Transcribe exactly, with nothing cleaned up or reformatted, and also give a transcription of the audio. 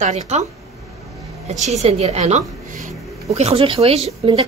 الطريقة هادشي اللي تندير أنا، وكيخرجوا الحوايج من داك.